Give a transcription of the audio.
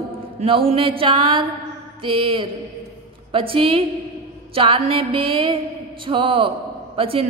9 ને 4 13, પછી 4 ને 2 6, પછી.